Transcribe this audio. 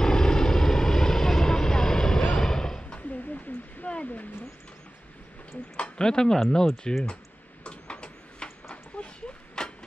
근데 이거 좀 풀어야 되는데. 따뜻한 물 안 나오지. 꽃이?